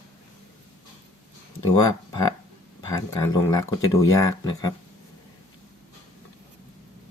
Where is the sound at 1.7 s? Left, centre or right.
Centre.